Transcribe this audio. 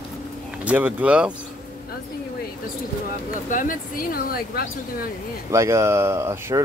You have a glove? I was thinking, wait, that's stupid. I have a glove. But I meant to, you know, like wrap something around your hand. Like a shirt.